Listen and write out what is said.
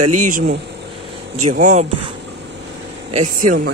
Vandalismu, di robu. É sin,